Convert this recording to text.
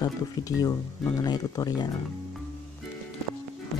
Satu video mengenai tutorial.